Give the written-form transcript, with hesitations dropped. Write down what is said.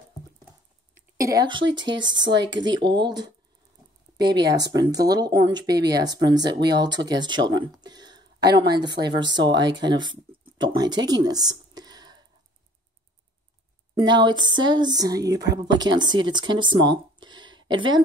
It actually tastes like the old baby aspirin, the little orange baby aspirins that we all took as children. I don't mind the flavor, so I kind of don't mind taking this. Now it says, you probably can't see it, it's kind of small.